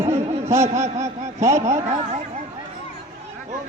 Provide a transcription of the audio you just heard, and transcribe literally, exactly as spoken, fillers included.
Sat. Sat.